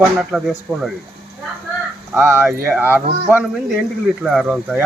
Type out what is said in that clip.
అట్లా తీసుకున్నాడు. ఆ రుబ్బాను మీద ఎంటికలు ఇట్లా రొంత.